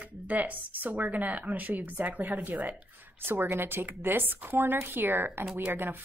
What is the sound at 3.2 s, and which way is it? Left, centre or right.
A woman's voice, right.